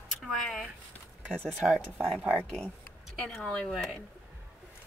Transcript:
Why? Because it's hard to find parking. In Hollywood.